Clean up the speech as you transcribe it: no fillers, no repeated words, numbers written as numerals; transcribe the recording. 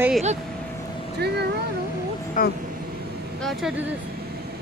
Look, turn around. Oh. I try to do this.